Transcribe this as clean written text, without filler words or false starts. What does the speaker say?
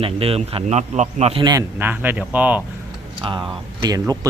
แหน่งเดิมขันน็อตล็อกน็อตให้แน่นนะ แล้วเดี๋ยวก็ เปลี่ยนลูกปืน